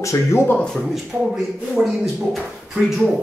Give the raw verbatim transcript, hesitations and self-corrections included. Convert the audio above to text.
So your bathroom is probably already in this book, pre-drawn.